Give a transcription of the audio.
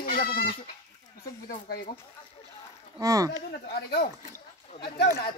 Busog bitaw kayo ko. Adto na to ari go. Adto na.